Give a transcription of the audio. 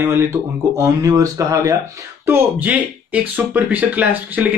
वाले, तो उनको ओमनिवर्स कहा गया। तो ये एक सुपरफिशियल क्लासिफिकेशन, लेकिन।